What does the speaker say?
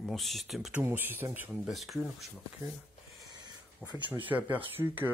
Tout mon système sur une bascule, je me recule. En fait, je me suis aperçu que